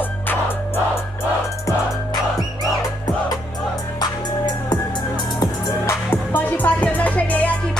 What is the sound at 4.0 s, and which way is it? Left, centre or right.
Music, left.